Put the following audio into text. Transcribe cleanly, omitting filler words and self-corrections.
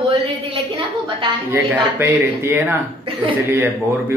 बोल रही थी, लेकिन अब वो बताने ये घर पे ही रहती है ना, इसलिए बोर भी।